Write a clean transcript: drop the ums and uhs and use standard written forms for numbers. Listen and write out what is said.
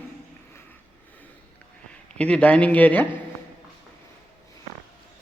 ఇది dining area.